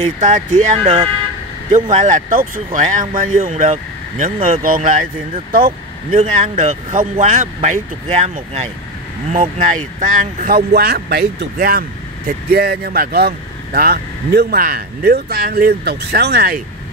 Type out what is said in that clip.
Thì ta chỉ ăn được, chứ không phải là tốt sức khỏe ăn bao nhiêu cũng được. Những người còn lại thì nó tốt nhưng ăn được không quá 70 gram một ngày. Một ngày ta ăn không quá 70 gram thịt dê nha bà con. Đó, nhưng mà nếu ta ăn liên tục 6 ngày.